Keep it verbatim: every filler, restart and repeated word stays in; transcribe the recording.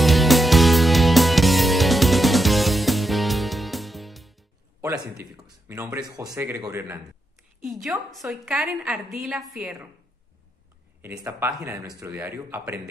Hola científicos, mi nombre es José Gregorio Hernández. Y yo soy Karen Ardila Fierro. En esta página de nuestro diario aprendemos.